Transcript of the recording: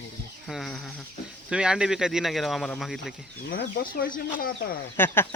हां हां हां हां तुम्ही अंडे बी काय दिना गेला आम्हाला मागितले की. नाही, बसवायचे मला आता.